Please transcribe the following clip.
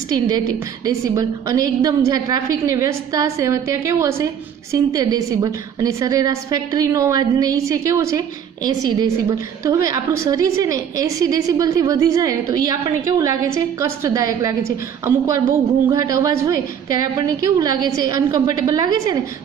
16 decibel. અને એકદમ જ્યાં ટ્રાફિકને વ્યસ્તતા હશે ત્યાં કેવું હશે? 70 ડેસિબલ. અને સરેરાશ ફેક્ટરીનો અવાજ ને એ છે કેવો છે? 80 ડેસિબલ. તો હવે આપણું શરીર છે ને 80 ડેસિબલથી વધી જાય ને તો એ આપણને કેવું લાગે છે? કષ્ટદાયક લાગે છે. અમુક વાર બહુ ઘોંઘાટ અવાજ હોય ત્યારે આપણને કેવું લાગે છે? અનકમ્ફર્ટેબલ લાગે છે ને?